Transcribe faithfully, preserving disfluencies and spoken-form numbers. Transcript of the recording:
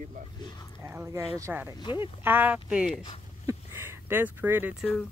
Alligator try to get our fish. That's pretty too.